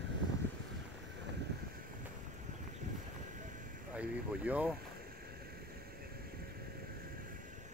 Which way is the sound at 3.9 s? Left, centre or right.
Centre.